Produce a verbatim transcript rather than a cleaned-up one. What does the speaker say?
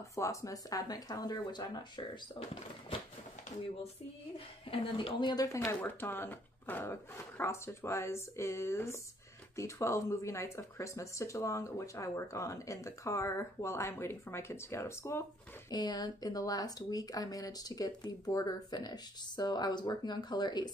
Flossmas advent calendar, which I'm not sure, so we will see. And then the only other thing I worked on uh, cross stitch wise is the twelve Movie Nights of Christmas stitch along, which I work on in the car while I'm waiting for my kids to get out of school. And in the last week, I managed to get the border finished. So I was working on color eight.